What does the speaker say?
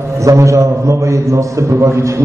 Zamierza w nowej jednostce prowadzić.